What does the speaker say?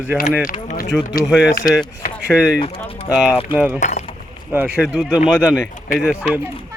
যেখানে যুদ্ধ হয়েছে সেই আপনার সেই যুদ্ধের ময়দানে এই যে সে।